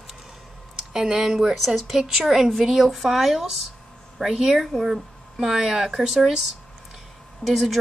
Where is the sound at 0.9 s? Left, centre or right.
Centre.